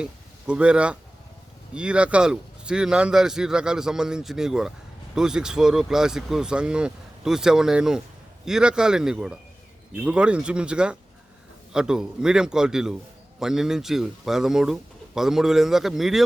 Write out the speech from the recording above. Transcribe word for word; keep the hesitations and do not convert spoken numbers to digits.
కుబేరా ఈ రకాలు seed నామ్ధారి seed రకాలకు సంబంధించినవి కూడా two six four classic సంఘం two seven nine ఈ రకాలన్నీ కూడా ఇవి కూడా ఇంచుమించుగా అటు మీడియం క్వాలిటీలు పన్నెండు నుంచి పదమూడు పదమూడు వేల ఎనిమిది దాకా మీడియం.